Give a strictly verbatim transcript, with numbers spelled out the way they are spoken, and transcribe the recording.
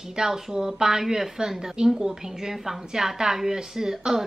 提到说，八月份的英国平均房价大约是二。